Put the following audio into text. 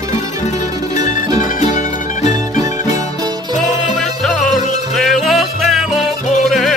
По вечору село, село, море.